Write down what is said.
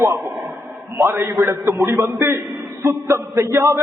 மறைவிடத்து முடிவந்து சுத்தம் செய்யாத.